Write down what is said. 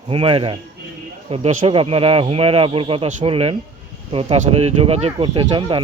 হুমায়রা। তো দর্শক, আপনারা হুমায়রা আপুর কথা শুনলেন। তো তার সাথে যদি যোগাযোগ করতে চান তার